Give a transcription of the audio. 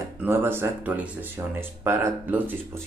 Nuevas actualizaciones para los dispositivos.